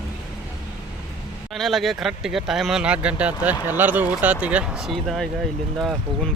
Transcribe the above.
Final ಆಗಿ correct ಈಗ time 4 ಗಂಟೆ ಆತ. ಎಲ್ಲರದು ಊಟ ಆತು. ಈಗ ಸೀದಾ ಈಗ ಇಲ್ಲಿಂದ ಹೋಗುನ್.